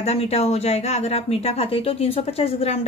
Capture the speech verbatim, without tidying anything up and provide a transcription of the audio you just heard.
ज़्यादा मीठा हो जाएगा। अगर आप मीठा खाते हैं तो तीन सौ पचास ग्राम।